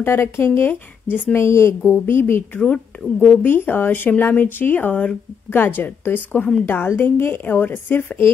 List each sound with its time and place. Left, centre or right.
0.0 s speech: left
1.4 s speech: left
2.6 s speech: centre
3.2 s speech: left